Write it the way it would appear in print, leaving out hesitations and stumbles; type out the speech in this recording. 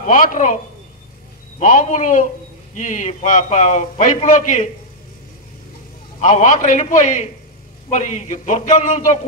Water మామూలు ఈ పైపులోకి ఆ వాటర్ వెళ్ళిపోయి మరి దుర్గంధంతో.